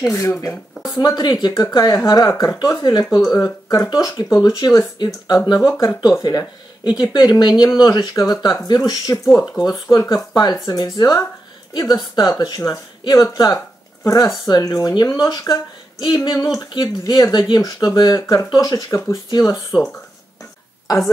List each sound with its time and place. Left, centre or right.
0.0 s speech: left
0.9 s speech: left
2.0 s speech: left
15.5 s a sound: left
16.8 s speech: left
18.2 s speech: left
20.9 s speech: left